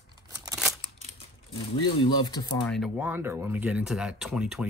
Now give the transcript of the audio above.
Would really love to find a Wander when we get into that 2020.